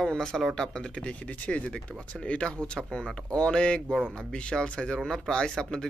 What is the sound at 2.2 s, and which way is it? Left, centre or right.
Speech, left.